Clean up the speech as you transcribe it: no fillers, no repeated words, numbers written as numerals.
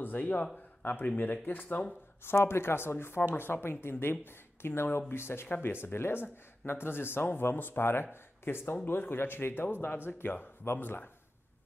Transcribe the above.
Aí, ó, a primeira questão, só aplicação de fórmula, só para entender que não é o bicho de sete cabeças, beleza? Na transição, vamos para questão 2, que eu já tirei até os dados aqui, ó. Vamos lá.